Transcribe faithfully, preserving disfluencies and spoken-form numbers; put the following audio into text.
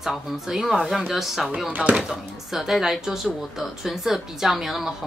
枣红色，因为我好像比较少用到这种颜色。再来就是我的唇色比较没有那么红。